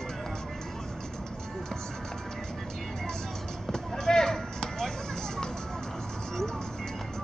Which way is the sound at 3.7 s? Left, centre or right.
Centre.